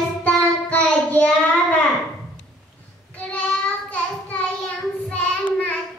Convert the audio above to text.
Está callada. Creo que estoy enferma.